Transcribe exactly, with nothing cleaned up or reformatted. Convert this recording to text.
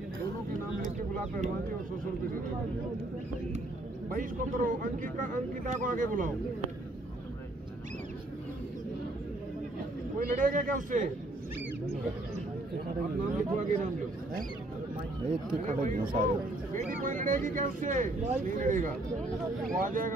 दोनों के नाम लिख के गुलाब पहलवान जी और सौ सौ रुपये दे दो भाई। इसको करो, अंकिता अंकिता को आगे बुलाओ। कोई लड़ेगा क्या उससे? आप नाम लिखो, आगे नाम लो। एक ही खड़े हैं सारे। बेटी कोई लड़ेगी क्या उससे? नहीं लड़ेगा, वो आ जाएगा।